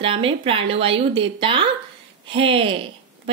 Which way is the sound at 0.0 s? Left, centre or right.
Centre.